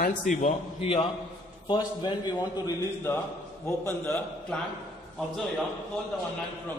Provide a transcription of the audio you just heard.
Transceiver here, first when we want to release the open the clamp, observe here, hold the one hand from.